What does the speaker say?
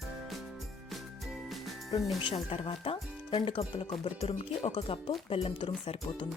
2 నిమిషాల తర్వాత 2 కప్పుల కొబ్బరి తురుముకి 1 కప్పు బెల్లం తురుము సరిపోతుంది.